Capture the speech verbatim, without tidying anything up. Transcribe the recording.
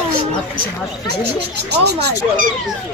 Oh my God.